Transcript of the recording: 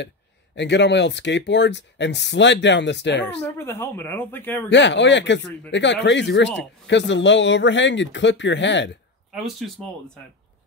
And get on my old skateboards and sled down the stairs. I don't remember the helmet. I don't think I ever got the helmet treatment. It got crazy. Because the low overhang, you'd clip your head. I was too small at the time.